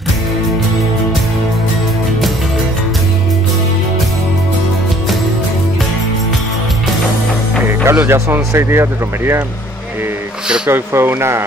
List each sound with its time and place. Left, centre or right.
7.6 s music: right
8.1 s speech: right
10.7 s speech: right